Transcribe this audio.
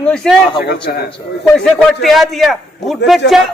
হইছে, কইছে কয় টেয়া দিয়া ভোট বেচা।